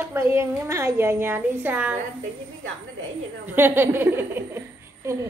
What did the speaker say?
Bà Yên má hai về nhà đi xa. Tự nhiên mới gặp nó để vậy đâu mà.